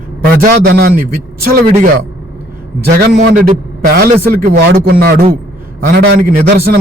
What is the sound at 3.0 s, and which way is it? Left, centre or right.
A man's voice, right.